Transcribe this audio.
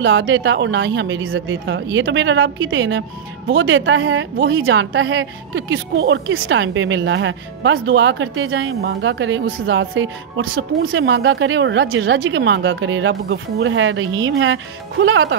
औलाद देता और ना ही हमें रिज़्क़ देता। ये तो मेरा रब की देन है, वो देता है, वो ही जानता है कि किसको और किस टाइम पे मिलना है। बस दुआ करते जाएं, मांगा करें उस ज़ात से और सुकून से मांगा करें और रज रज के मांगा करें। रब गफूर है, रहीम है, खुला अता।